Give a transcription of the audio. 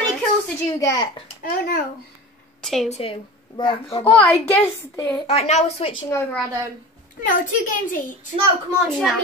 How many kills did you get? Oh no. 2. 2. Oh, I guessed it. Alright, now we're switching over, Adam. No, 2 games each. No, come on, just let me.